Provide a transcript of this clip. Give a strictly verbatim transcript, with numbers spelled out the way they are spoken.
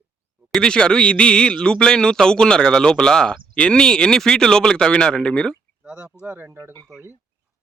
జగదీష్ గారు, ఇది loop line తవ్వుకున్నారు కదా లోపల, ఎన్ని ఎన్ని ఫీట్ లోపలికి తవ్వినారండి మీరు? దాదాపుగా రెండు అడుగులు తోయి.